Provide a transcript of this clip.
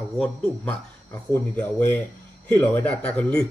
ဂီၢ်ဒိၣ်မး အဃိန့ၣ်ဒီးအဝဲ ဟ့ၣ်လီၤဝဲဒၣ်တၢ်ကလုၢ်